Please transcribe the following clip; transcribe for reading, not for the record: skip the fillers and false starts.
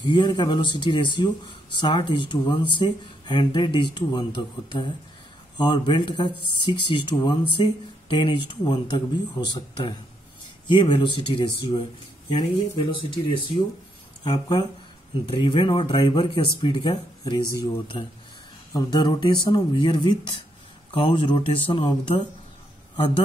Gear का velocity ratio 60:1 से 100:1 तक होता है और बेल्ट का 6:1 से 10:1 तक भी हो सकता है। ये वेलोसिटी रेशियो है, यानी ये वेलोसिटी रेशियो आपका ड्रिवन और ड्राइवर के स्पीड का रेशियो होता है। अब the rotation of gear with cause rotation of the other।